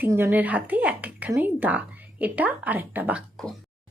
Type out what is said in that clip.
তিনজনের হাতে এক একখানি দা, এটা আরেকটা বাক্য।